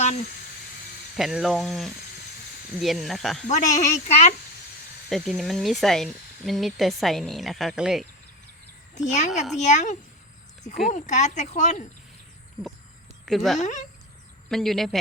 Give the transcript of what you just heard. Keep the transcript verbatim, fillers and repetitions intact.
แผ่นรองเย็นนะคะ บ่ได้ให้กัด แต่ทีนี้มันมีใส่มันมีแต่ใส่นี่นะคะ ก็เลย เถียงกับเถียง สิคุ้มกัดแต่คน คือว่า มันอยู่ในแผ